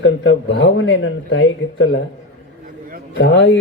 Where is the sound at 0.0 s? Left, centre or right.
Left.